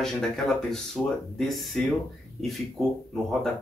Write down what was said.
Daquela pessoa desceu e ficou no rodapé.